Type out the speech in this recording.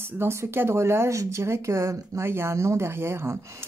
Dans ce cadre-là, je dirais que ouais, il y a un non derrière. Hein.